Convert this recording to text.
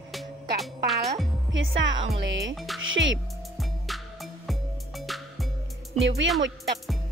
កប៉ាល់ភាសាអង់គ្លេស ship។ នាវាមុជទឹក។